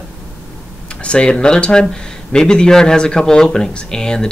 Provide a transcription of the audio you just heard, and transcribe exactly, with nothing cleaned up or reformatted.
Say at another time, maybe the yard has a couple openings and the